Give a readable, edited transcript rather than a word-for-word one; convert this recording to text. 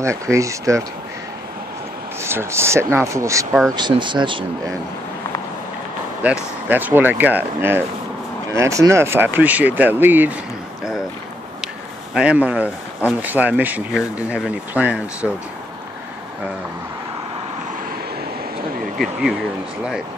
That crazy stuff. Started setting off little sparks and such, and that's what I got. And that's enough. I appreciate that lead. I am on a on the fly mission here. Didn't have any plans, so trying to get a good view here in this light.